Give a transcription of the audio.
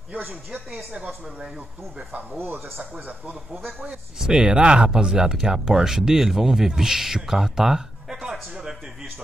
E hoje em dia tem esse negócio mesmo, né? Youtuber famoso, essa coisa toda, o povo é conhecido. Será, rapaziada, que é a Porsche dele? Vamos ver. Vixe, o carro tá... É claro que você já deve ter visto.